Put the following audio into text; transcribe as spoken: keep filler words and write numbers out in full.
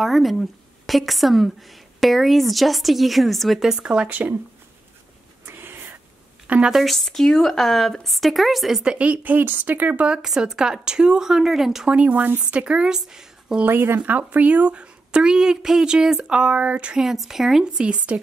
Farm and pick some berries just to use with this collection. Another S K U of stickers is the eight page sticker book. So it's got two hundred and twenty-one stickers. Lay them out for you. Three pages are transparency stickers.